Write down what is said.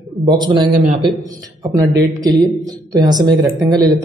Box बनाएंगे हम यहाँ पे अपना डेट के लिए। तो यहाँ से मैं एक रेक्टेंगल ले लेता।